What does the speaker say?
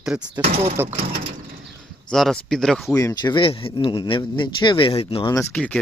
30 соток. Зараз підрахуємо, чи ви, ну, не чи вигідно, а наскільки.